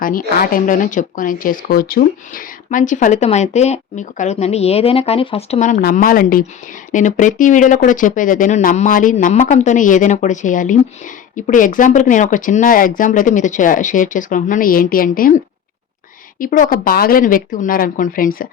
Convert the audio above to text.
కానీ ఆ టైంలోనే చెప్పుకొని చేసుకోవచ్చు. మంచి ఫలితం అయితే మీకు కలుగుతుందండి. ఏదైనా కానీ ఫస్ట్ మనం నమ్మాలండి. నేను ప్రతి వీడియోలో కూడా చెప్పేది అదేను, నమ్మాలి, నమ్మకంతోనే ఏదైనా కూడా చేయాలి. ఇప్పుడు ఎగ్జాంపుల్కి నేను ఒక చిన్న ఎగ్జాంపుల్ అయితే మీతో షేర్ చేసుకుంటున్నాను. ఏంటి అంటే, ఇప్పుడు ఒక బాగలేని వ్యక్తి ఉన్నారనుకోండి ఫ్రెండ్స్.